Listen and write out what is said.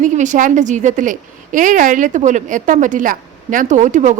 എനിക്ക് വിശാലിന്റെ ജീവിതത്തിലെ 7 അയലത്ത് പോലും എത്താൻ പറ്റില്ല. ഞാൻ തോറ്റുപോകും.